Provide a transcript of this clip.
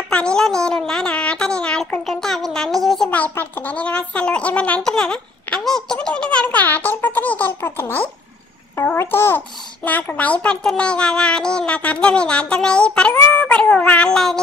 పనిలో నేనున్నా, నా ఆట నేను ఆడుకుంటుంటే అవి నన్ను చూసి భయపడుతున్నాయి. నేను అసలు ఏమన్నా అంటున్నానా? అవి ఇటు ఇటు ఇటు అడుగు అటు వెళ్ళిపోతున్నాయి, ఇటు వెళ్ళిపోతున్నాయి. ఓకే, నాకు భయపడుతున్నాయి కదా అని నాకు అర్థమైంది. అర్థమయ్యి పరుగు పరుగు వాళ్ళని.